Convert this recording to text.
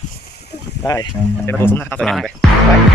ได้เป็นประตูซุ้มนะครับสวยงามมากเลยไป